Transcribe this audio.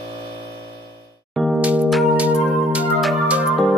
(no speech)